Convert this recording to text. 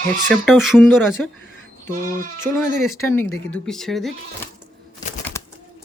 Head শেপটাও সুন্দর আছে। তো চলুন এদের স্ট্যান্ডিং দেখি, দু পিস ছেড়ে দিক।